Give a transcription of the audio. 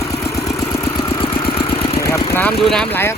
นี่ครับน้ำดูน้ำไหลครับ